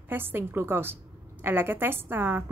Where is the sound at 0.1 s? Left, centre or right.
Right.